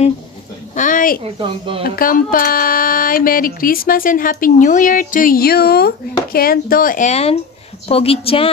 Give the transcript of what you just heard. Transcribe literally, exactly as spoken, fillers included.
はい。乾杯。 Merry Christmas and Happy New Year to you, Kento and Pogi-chan.